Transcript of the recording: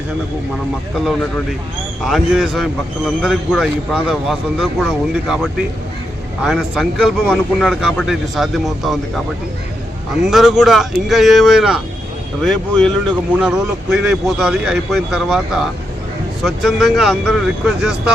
మన మక్తల్లో ఉన్నటువంటి ఆంజనేయ స్వామి భక్తులందరికీ కూడా, ఈ ప్రాంత వాసులందరికీ కూడా ఉంది కాబట్టి, ఆయన సంకల్పం అనుకున్నాడు కాబట్టి ఇది సాధ్యమవుతూ ఉంది. కాబట్టి అందరూ కూడా ఇంకా ఏమైనా రేపు ఎల్లుండి ఒక 3-4 రోజులు క్లీన్ అయిపోతుంది. అయిపోయిన తర్వాత స్వచ్ఛందంగా అందరూ రిక్వెస్ట్ చేస్తూ.